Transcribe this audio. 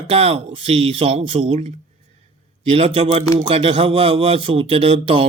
9 4 2 0 เดี๋ยวเราจะมาดูกันนะครับว่าสูตรจะเดินต่อ